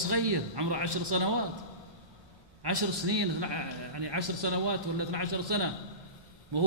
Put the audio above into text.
صغير عمره 10 سنوات، 10 سنين، يعني 10 سنوات ولا 12 سنة. وهو.